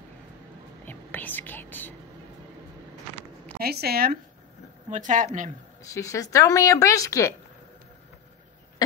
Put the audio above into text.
And biscuits. Hey, Sam. What's happening? She says, throw me a biscuit.